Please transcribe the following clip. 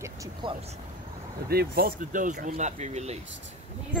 Get too close. Both of those will not be released.